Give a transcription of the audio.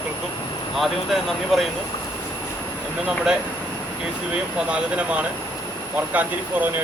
ആദ്യം തന്നെ നന്ദി പറയുന്നു. ഇന്ന് നമ്മുടെ KCYM പതാക ദിനമാണ്. വടക്കാഞ്ചേരി ഫൊറോന.